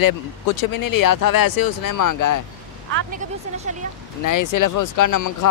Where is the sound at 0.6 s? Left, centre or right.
Left.